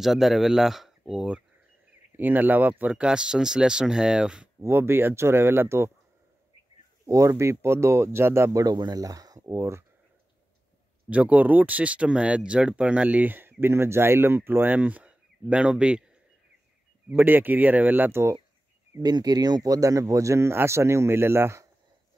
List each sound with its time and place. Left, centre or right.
0.0 s speech: centre
2.1 s speech: right
4.6 s speech: right
7.1 s speech: right
8.5 s speech: right
11.1 s speech: centre
17.1 s speech: right
19.0 s speech: right